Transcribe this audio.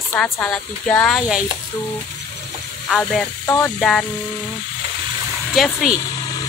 Saat Salatiga, yaitu Alberto dan Jeffrey.